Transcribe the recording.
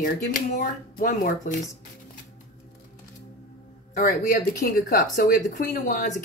Here, give me more. One more, please. All right, we have the King of Cups. So we have the Queen of Wands, the